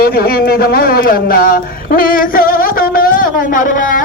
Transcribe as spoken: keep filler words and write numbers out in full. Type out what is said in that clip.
నిజమోయన్నా, నీ సేవను మేము మరువా.